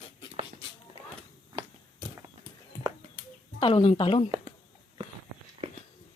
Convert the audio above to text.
Talon ng talon.